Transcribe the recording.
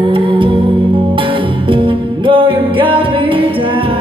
No, you got me down.